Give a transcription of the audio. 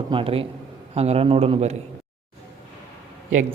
ಮಾಡಿರಿ. ಹಂಗಾರೆ ನೋಡೋಣ ಬರ್ರಿ.